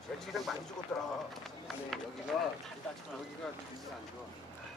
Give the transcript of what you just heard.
제 많이 죽었더라. 아니 여기가 전부 안 좋아.